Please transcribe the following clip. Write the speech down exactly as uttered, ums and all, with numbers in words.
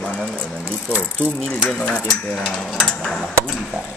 Ay nandito, two million ang aking pera. Baka mahuli tayo.